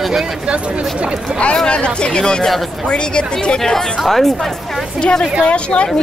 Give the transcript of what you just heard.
I don't have a ticket either. Where do you get the tickets? Do you have a flashlight?